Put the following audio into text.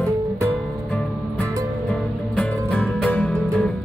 (no speech)